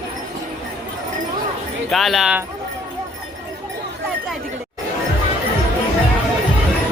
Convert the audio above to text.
काला.